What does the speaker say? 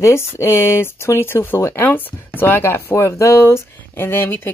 This is 22 fluid ounce, so I got 4 of those. And then we picked